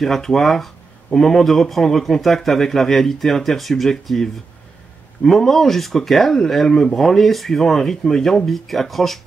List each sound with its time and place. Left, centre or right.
0.0 s speech: centre